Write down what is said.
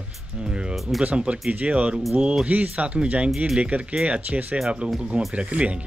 उनको संपर्क कीजिए और वो ही साथ में जाएंगी, लेकर के अच्छे से आप लोगों को घुमा फिरा के ले आएंगी।